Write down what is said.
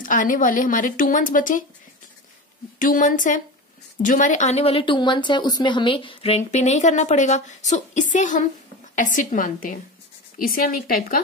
आने वाले हमारे 2 मंथ्स बचे, 2 मंथ्स है, जो हमारे आने वाले 2 मंथ्स है उसमें हमें रेंट पे नहीं करना पड़ेगा। सो इसे हम एसेट मानते हैं, इसे हम एक टाइप का।